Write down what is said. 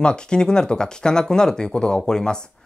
効きにくくなるとか効かなくなるということが起こります。